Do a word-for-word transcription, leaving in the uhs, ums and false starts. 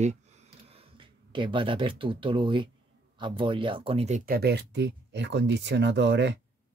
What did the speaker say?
Che va dappertutto lui, ha voglia, con i tetti aperti e il condizionatore.